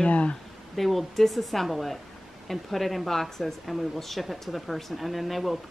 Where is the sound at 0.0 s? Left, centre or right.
Left.